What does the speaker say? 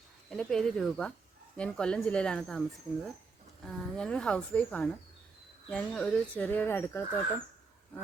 എന്റെ പേര് രൂപ. ഞാൻ കൊല്ലം ജില്ലയിലാണ് താമസിക്കുന്നത്. ഞാനൊരു ഹൗസ് വൈഫാണ്. ഞാൻ ഒരു ചെറിയൊരു അടുക്കളത്തോട്ടം.